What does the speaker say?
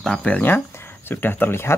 Tabelnya sudah terlihat.